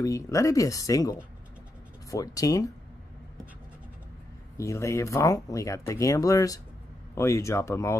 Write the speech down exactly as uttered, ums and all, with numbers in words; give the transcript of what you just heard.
Let it be a single. fourteen. eleven. We got the gamblers. Or you drop them all.